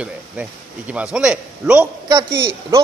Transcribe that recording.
でね、いきます。ほんで、六花